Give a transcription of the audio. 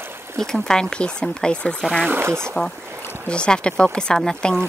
You can find peace in places that aren't peaceful. You just have to focus on the things